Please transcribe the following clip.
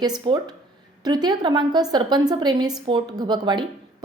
Sport, तृतीय क्रमांक सरपंच प्रेमी स्पोर्ट घबकवाडी.